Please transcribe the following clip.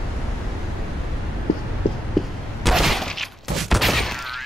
(no speech)